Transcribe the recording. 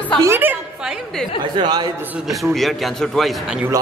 He didn't find it. I said, hi, this is Nisu. He had cancer twice and you laughed.